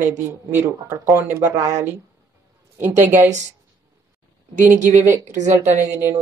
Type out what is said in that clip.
అనేది మీరు అక్కడ అకౌంట్ నెంబర్ రాయాలి. ఇంతే గైస్, దీని give away result అనేది నేను.